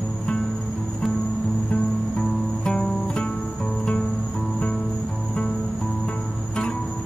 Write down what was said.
(no speech)